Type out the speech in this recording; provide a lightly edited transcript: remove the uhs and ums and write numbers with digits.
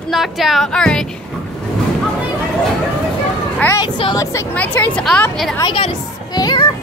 Knocked out. All right. All right, so it looks like my turn's up and I got a spare.